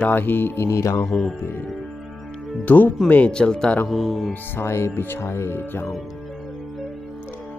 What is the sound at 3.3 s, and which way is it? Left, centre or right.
Speech, centre.